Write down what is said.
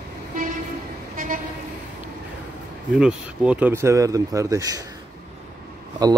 Yunus, bu otobüse verdim kardeş. Allah.